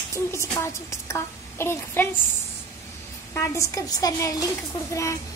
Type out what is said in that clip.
சிங்கிச்சிக்கா சிங்கிச்சிக்கா எப்படி இருக்கு ஃப்ரெண்ட்ஸ்? நான் டிஸ்கிரிப்ஷனில் லிங்க் கொடுக்குறேன்.